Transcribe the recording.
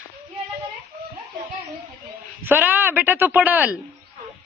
स्वरा बेटा, तो पडल.